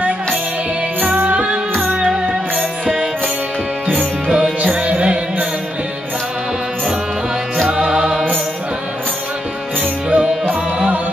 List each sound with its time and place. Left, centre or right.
1.0 s music: right
2.0 s music: centre
3.8 s music: right
7.6 s music: centre
10.0 s music: right